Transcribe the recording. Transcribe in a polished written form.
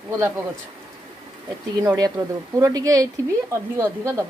ଗୋଲାପ ଗଛ। ଏତିକି ନଡ଼ିଆ ପୁର ଦେବ। ପୁର ଟିକେ ଏଇଠି ବି ଅଧିକ ଅଧିକ ଦେବ।